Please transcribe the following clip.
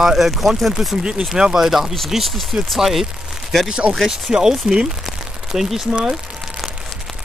Content bis zum geht nicht mehr, weil da habe ich richtig viel Zeit. Werde ich auch recht viel aufnehmen, denke ich mal.